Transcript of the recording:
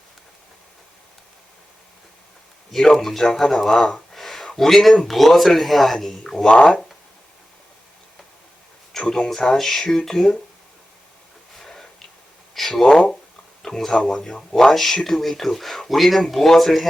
이런 문장 하나와 우리는 무엇을 해야 하니? What 조동사 should 주어 동사 원형. What should we do? 우리는 무엇을 해야